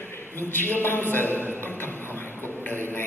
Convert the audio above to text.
Nhưng chưa bao giờ con thầm hỏi cuộc đời này.